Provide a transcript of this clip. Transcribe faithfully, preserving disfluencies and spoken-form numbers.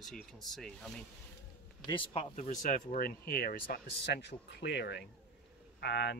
As you can see, I mean, this part of the reserve we're in here is like the central clearing, and